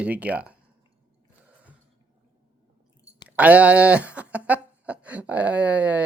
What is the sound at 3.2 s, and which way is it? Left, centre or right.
Speech, centre.